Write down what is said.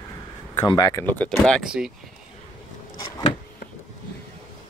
Come back and look at the back seat.